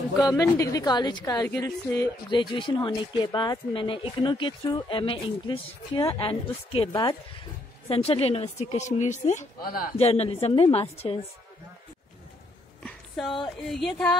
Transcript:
Government degree college Kargil से graduation होने के बाद मैंने इग्नू के through MA English किया एंड उसके बाद सेंट्रल यूनिवर्सिटी कश्मीर से जर्नलिज्म में मास्टर्स। सो ये था।